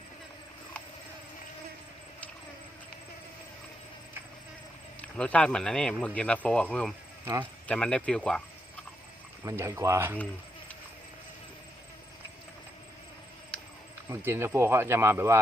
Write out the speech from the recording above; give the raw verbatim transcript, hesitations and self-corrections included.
รสชาติเหมือนนะนี่หมึกเย็นตาโฟอ่ะคุณผู้ชม นะ แต่มันได้ feel กว่า มันใหญ่กว่า อืม มันเจนตาโฟเขาจะมาแบบว่า